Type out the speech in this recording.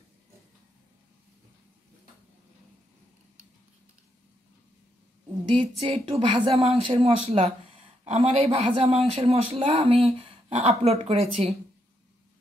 দিচ্ছি একটু ভাজা মাংসের মশলা। আমার এই ভাজা মাংসের মশলা আমি আপলোড করেছি।